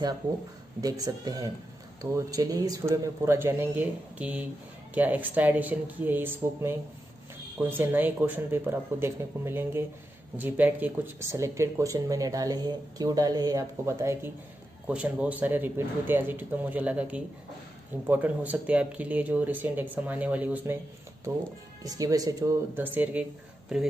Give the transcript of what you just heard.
आप वो देख सकते हैं। तो चलिए इस वीडियो में पूरा जानेंगे कि क्या एक्स्ट्रा एडिशन की है इस बुक में, कौन से नए क्वेश्चन पेपर आपको देखने को मिलेंगे। GPAT के कुछ सेलेक्टेड क्वेश्चन मैंने डाले हैं, क्यों डाले हैं आपको बताया कि क्वेश्चन बहुत सारे रिपीट होते हैं as it, तो मुझे लगा कि इम्पोर्टेंट हो सकते हैं आपके लिए जो रिसेंट एग्जाम आने वाली उसमें। तो इसकी वजह से जो 10 ईयर के प्रीवियस।